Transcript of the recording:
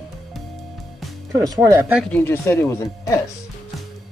Could have sworn that packaging just said it was an S.